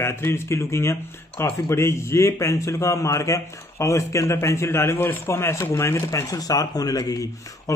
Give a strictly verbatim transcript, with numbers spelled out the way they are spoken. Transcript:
बेहतरीन इसकी लुकिंग है, काफी बढ़िया। ये पेंसिल का मार्क है और इसके अंदर पेंसिल डालेंगे और इसको हम ऐसे घुमाएंगे तो पेंसिल शार्प होने लगेगी। और।